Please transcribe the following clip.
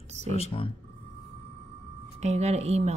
See. First one. And you got to email.